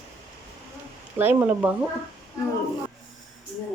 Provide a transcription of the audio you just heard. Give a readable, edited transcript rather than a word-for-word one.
Lain mo na baho.